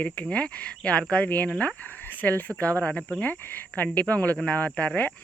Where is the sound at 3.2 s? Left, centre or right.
Left.